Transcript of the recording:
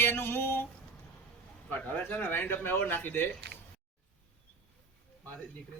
એનું હું કટ. હવે છે ને વાઇન્ડ અપ માં એવો નાખી દે મારી દીકરી.